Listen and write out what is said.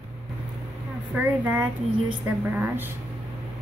For that, you use the brush.